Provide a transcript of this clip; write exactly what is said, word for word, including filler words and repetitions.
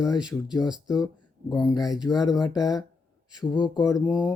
সূর্য অস্ত, গঙ্গায় জোয়ার ভাটা, শুভকর্ম।